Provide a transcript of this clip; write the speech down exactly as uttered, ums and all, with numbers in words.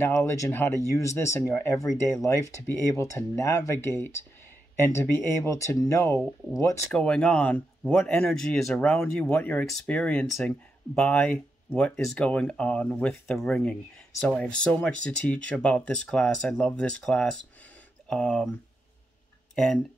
Knowledge and how to use this in your everyday life to be able to navigate and to be able to know what's going on, what energy is around you, what you're experiencing by what is going on with the ringing. So I have so much to teach about this class. I love this class. Um, and